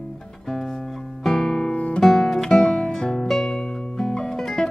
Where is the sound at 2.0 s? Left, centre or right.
Centre.